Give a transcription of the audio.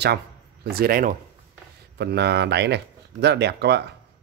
Trong phần dưới đáy nồi, phần đáy này rất là đẹp các bạn.